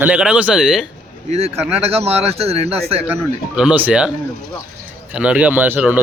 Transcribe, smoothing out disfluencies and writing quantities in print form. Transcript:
అన్న, ఎక్కడ వస్తుంది ఇది? ఇది కర్ణాటక, మహారాష్ట్ర, ఇది రెండు వస్తాయి ఎక్కడ నుండి. రెండు వస్తాయా? కర్ణాటక, మహారాష్ట్ర రెండు.